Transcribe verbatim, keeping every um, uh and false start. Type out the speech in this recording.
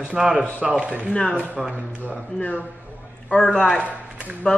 It's not as salty No. as Funyuns though. No. Or like.